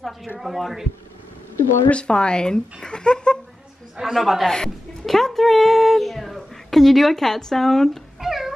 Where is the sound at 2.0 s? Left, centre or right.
Left.